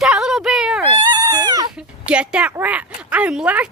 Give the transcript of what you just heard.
That little bear! Get that rat! I'm